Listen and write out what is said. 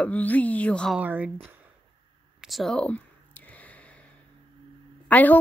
Real hard. So, I hope.